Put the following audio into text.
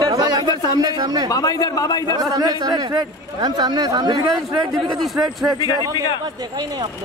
बाबा इधर सामने सामने, बाबा इधर, बाबा इधर सामने सामने, मैम सामने सामने, Deepika ji straight, Deepika ji straight straight. Deepika देखा ही नहीं आपने।